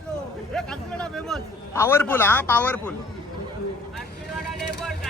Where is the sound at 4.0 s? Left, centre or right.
Centre.